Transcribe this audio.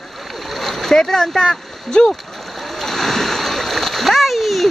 Sei pronta? Giù! Vai!